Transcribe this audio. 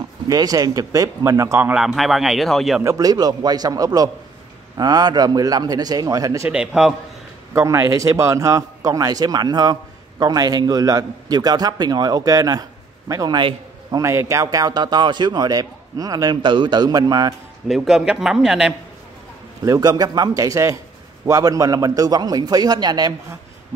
Ghé xe trực tiếp, mình còn làm 2-3 ngày nữa thôi, giờ mình up clip luôn, quay xong up luôn. Đó, R15 thì nó sẽ ngoại hình nó sẽ đẹp hơn, con này thì sẽ bền hơn, con này sẽ mạnh hơn, con này thì người là chiều cao thấp thì ngồi ok nè. Mấy con này cao cao to to xíu ngồi đẹp. Ừ, anh em tự mình mà liệu cơm gắp mắm nha anh em, liệu cơm gắp mắm chạy xe qua bên mình là mình tư vấn miễn phí hết nha anh em.